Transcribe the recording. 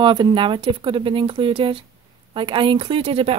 More of a narrative could have been included. Like, I included a bit